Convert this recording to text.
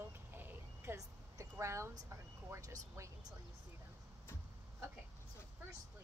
Okay, because the grounds are gorgeous. Wait until you see them. Okay, so firstly,